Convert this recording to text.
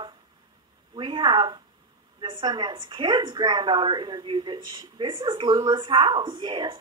We have the Sundance Kid's granddaughter interviewed that this is Lula's house. Yes.